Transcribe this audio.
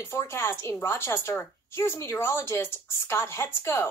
Forecast in Rochester. Here's meteorologist Scott Hetzko.